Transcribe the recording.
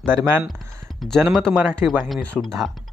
दरम्यान जनमत मराठी वाहिनीसुद्धा.